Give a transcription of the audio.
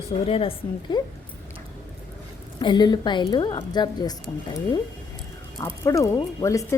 సూర్యరశ్మికి ఎల్లుల్లిపాయలు అబ్జర్వ్ చేసుకుంటాయి. అప్పుడు ఒలిస్తే.